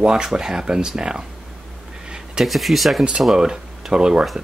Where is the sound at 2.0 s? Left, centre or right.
Right.